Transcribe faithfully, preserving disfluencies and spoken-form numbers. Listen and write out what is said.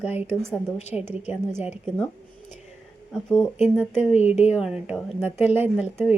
സുഖമായിട്ടും സന്തോഷമായിട്ടിരിക്കുകയെന്ന് വിചാരിക്കുന്നു. അപ്പോൾ ഇന്നത്തെ വീഡിയോ ആണ് കേട്ടോ, ഇന്നത്തെ അല്ല, ഇന്നലത്തെ.